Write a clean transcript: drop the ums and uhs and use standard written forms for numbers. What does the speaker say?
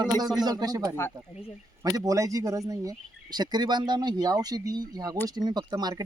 Result कसे भारी येतात, म्हणजे बोलायची गरज नाहीये. शेतकरी बांधवांनो, ही औषधी, ह्या गोष्टी मी फक्त मार्केट.